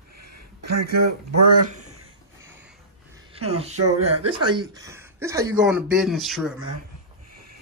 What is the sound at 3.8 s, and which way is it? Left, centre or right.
Speech, right.